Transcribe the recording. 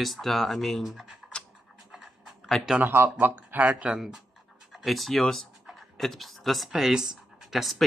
Is the, I mean, I don't know what pattern it's used. It's the space.